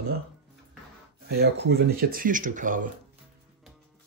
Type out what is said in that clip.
Ne? Wäre ja cool, wenn ich jetzt 4 Stück habe.